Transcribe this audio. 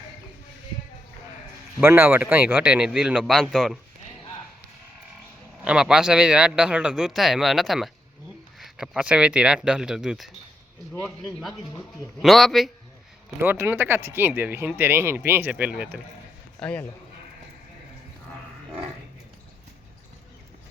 બનાવટ કંઈ ઘટે નહીં, દિલનો બાંધો. આમાં પાછા વેચી 8-10 લીટર દૂધ થાય એમાં નથી આમાં કે પાછા વેચી 8-10 લીટર દૂધ. દોઢ લઈને માગી જ મૂકી. ન આપી દોઢ ન તો કાથી કી દેવી? 70-80 ભીં છે પેલું વેતરે. અહીંયા લો.